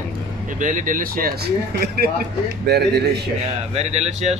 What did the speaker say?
Very delicious. Very delicious. Yeah, very delicious.